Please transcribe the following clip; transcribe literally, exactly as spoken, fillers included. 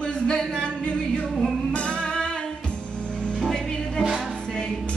Was then I knew you were mine. Maybe today I'll say.